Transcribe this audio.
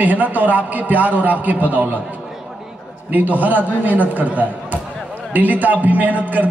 मेहनत और आपके प्यार और आपके बदौलत, नहीं तो हर आदमी मेहनत करता है। डेली तो आप भी मेहनत करते।